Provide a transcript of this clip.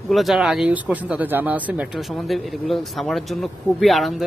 এগুলো যারা আগে ইউজ করছেন তাদের জানা আছে ম্যাটেরিয়াল সম্বন্ধে। এগুলো সামারের জন্য খুবই আরামদায়ক।